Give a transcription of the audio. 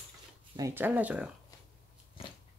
많이 잘라줘요.